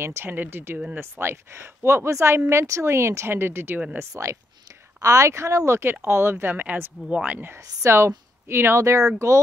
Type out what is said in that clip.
Intended to do in this life? What was I mentally intended to do in this life? I kind of look at all of them as one. So, there are goals.